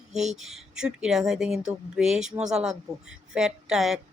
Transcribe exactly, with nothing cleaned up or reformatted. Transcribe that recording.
এই শুটকিটা খাইতে কিন্তু বেশ মজা লাগবো। ফ্যাটটা এক।